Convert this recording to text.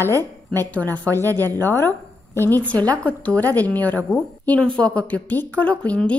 Metto una foglia di alloro e inizio la cottura del mio ragù in un fuoco più piccolo, quindi.